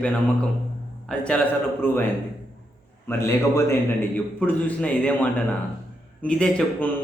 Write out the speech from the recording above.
నమ్మకం అది చాలాసార్లు ప్రూవ్ అయింది. మరి లేకపోతే ఏంటండి, ఎప్పుడు చూసినా ఇదే మాటనా? ఇదే.